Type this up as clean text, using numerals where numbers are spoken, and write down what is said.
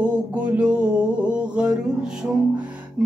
گل و غرور شوم.